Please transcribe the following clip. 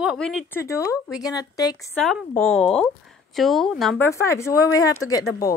What we need to do, we're gonna take some ball to number 5. So where we have to get the ball?